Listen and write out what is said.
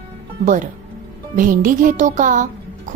बरं, भेंडी घेतो का?